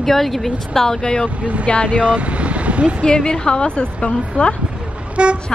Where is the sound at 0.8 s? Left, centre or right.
Left.